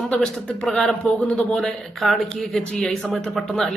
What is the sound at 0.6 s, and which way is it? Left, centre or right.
A woman's voice, centre.